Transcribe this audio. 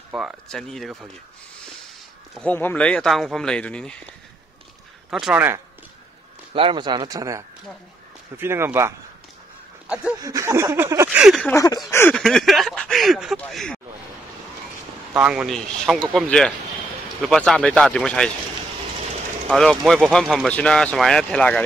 ꯂꯨꯄꯥ 200ꯗꯒ ꯐꯪꯉꯤ। ꯑꯍꯣꯡꯐꯝ ꯂꯩ, ꯑꯇꯥꯡꯕ ꯃꯐꯝ ꯂꯩ ꯑꯗꯨꯅꯤꯅꯦ ꯅꯠꯇ꯭ꯔꯣꯅꯦ? ꯂꯥꯏꯔ ꯃꯆꯥ ꯅꯠꯇ꯭ꯔꯅꯦ? ꯅꯨꯄꯤꯅ ꯉꯝꯕ ꯑꯗꯨ ꯇꯥꯡꯕꯅꯤ। ꯁꯝ ꯀꯛꯐꯝꯁꯦ ꯂꯨꯄꯥ 100ꯗꯩ ꯇꯥꯗꯦ ꯃꯣꯏ ꯁꯥꯏꯁꯦ। ꯑꯗꯣ ꯃꯣꯏ ꯄꯣꯠꯐꯝ ꯐꯝꯕꯁꯤꯅ ꯁꯨꯃꯥꯏꯅ ꯊꯦꯂꯥ ꯒꯥꯔꯤ।